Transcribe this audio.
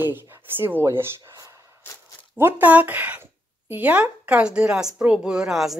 Всего лишь. Вот так. Я каждый раз пробую разные.